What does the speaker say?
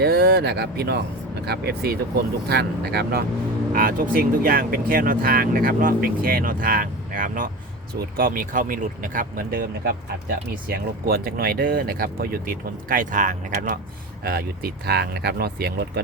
เด้อนะครับพี่น้องนะครับ FC ทุกคนทุกท่านนะครับเนาะ ทุกสิ่งทุกอย่างเป็นแค่แนวทางนะครับเนาะเป็นแค่แนวทางนะครับเนาะสูตรก็มีเข้ามีหลุดนะครับเหมือนเดิมนะครับอาจจะมีเสียงรบกวนจักหน่อยเด้อนะครับเพราะอยู่ติดคนใกล้ทางนะครับเนาะ อยู่ติดทางนะครับเนาะเสียงรถก็